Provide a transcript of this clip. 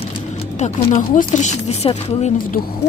Так, вона гостра, 60 хвилин в духовці.